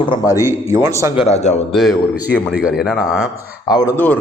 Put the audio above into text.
சொல்கிற மாதிரி யுவன் சங்கர் ராஜா வந்து ஒரு விஷயம் பண்ணிக்கார். என்னென்னா, அவர் வந்து ஒரு